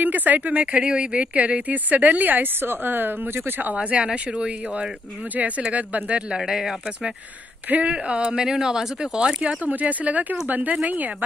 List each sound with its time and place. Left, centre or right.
0.0 s speech: right
0.7 s speech: right
2.6 s speech: right
3.7 s speech: right
6.3 s speech: centre
7.7 s speech: right